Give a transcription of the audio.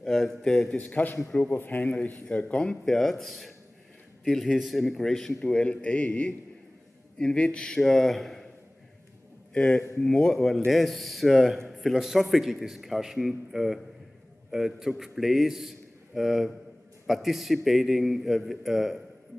The discussion group of Heinrich Gomperz till his emigration to LA, in which a more or less philosophical discussion took place, participating.